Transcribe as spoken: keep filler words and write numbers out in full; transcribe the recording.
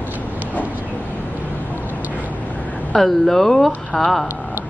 Aloha.